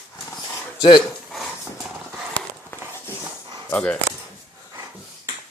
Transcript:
Sit. Okay.